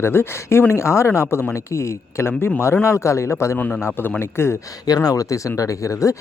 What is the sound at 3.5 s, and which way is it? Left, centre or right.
Speech, left.